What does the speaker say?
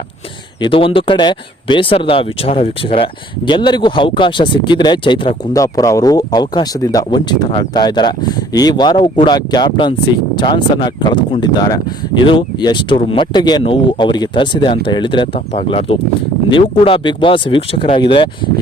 ಇದು ಒಂದು ಕಡೆ ಬೇಸರದ ವಿಚಾರ ವೀಕ್ಷಕರೇ. ಎಲ್ಲರಿಗೂ ಅವಕಾಶ ಸಿಕ್ಕಿದ್ರೆ ಚೈತ್ರ ಕುಂದಾಪುರ ಅವರು ಅವಕಾಶದಿಂದ ವಂಚಿತರಾಗ್ತಾ ಇದ್ದಾರೆ. ಈ ವಾರವೂ ಕೂಡ ಕ್ಯಾಪ್ಟನ್ಸಿ ಚಾನ್ಸ್ ಅನ್ನ ಕಳೆದುಕೊಂಡಿದ್ದಾರೆ. ಇದು ಎಷ್ಟರ ಮಟ್ಟಿಗೆ ನೋವು ಅವರಿಗೆ ತರಿಸಿದೆ ಅಂತ ಹೇಳಿದ್ರೆ ತಪ್ಪಾಗ್ಲಾರ್ದು. ನೀವು ಕೂಡ ಬಿಗ್ ಬಾಸ್ ವೀಕ್ಷಕರಾಗಿದ್ರೆ.